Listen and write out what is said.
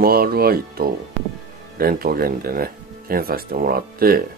MRI とレントゲンでね、検査してもらって、